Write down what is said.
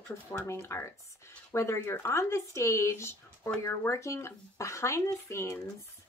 Performing arts. Whether you're on the stage or you're working behind the scenes.